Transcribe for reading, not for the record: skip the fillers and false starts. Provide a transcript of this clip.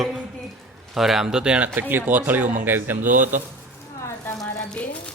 અરે આમ તો એણે કેટલી કોથળીઓ મંગાવી, તેમ જોવો તો. હા, તમારા બે.